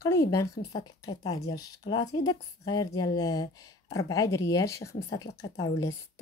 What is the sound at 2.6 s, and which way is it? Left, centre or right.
Speech, centre.